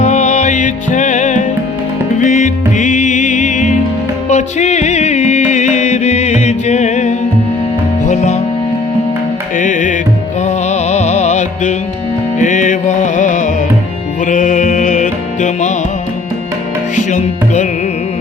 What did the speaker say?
છે વીતી પછી રીજે, ભલા એકાદ એવા વ્રતમાં શંકર.